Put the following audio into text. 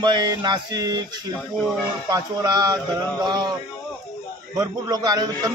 मुंबई, नाशिक, शिरपूर, पाचोरा, धरणगाव भरपूर लोक आले. कमी.